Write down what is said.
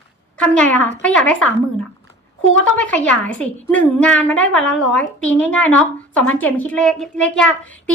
ทำไงอะคะถ้าอยากได้30,000อะครูก็ต้องไปขยายสิหนึ่งงานมาได้วันละ100ตีง่ายๆเนาะ2,700มันคิดเลขยาก